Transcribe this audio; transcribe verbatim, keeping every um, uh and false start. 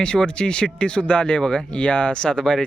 परमेश्वरची शिट्टी सुद्धा आली आहे बघा या सातबाऱ्याची.